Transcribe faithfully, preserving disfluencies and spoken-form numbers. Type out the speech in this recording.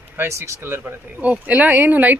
Five six colour ಬರುತ್ತೆ. ಓ, ಎಲ್ಲ ಏನು ಲೈಟ್.